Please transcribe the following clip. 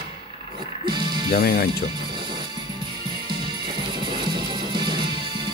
Ya me enganchó.